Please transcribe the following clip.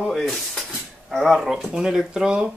Es, agarro un electrodo.